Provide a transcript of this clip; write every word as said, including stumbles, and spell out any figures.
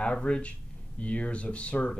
Average years of service.